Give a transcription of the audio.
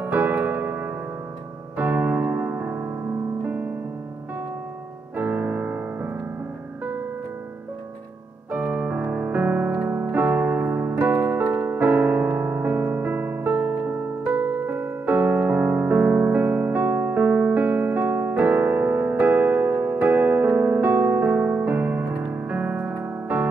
(no speech)